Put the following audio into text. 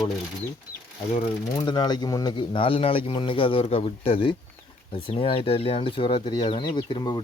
போல் இருக்குது. அது ஒரு 3 நாளைக்கு முன்னுக்கு 4 நாளைக்கு முன்னுக்கு அது ஒருக்கா விட்டது. அது சினையாயிட்டா இல்லையான்னு ஷூராக தெரியாதானே இப்போ திரும்ப.